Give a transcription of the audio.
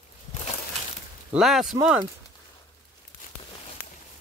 Last month,